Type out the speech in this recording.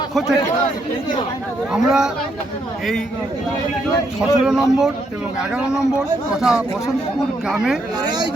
পক্ষ থেকে আমরা এই 17 নম্বর এবং 11 নম্বর তথা বসন্তপুর গ্রামে।